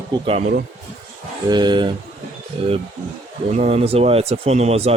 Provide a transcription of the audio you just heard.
Таку камеру. Вона називається фонова запись.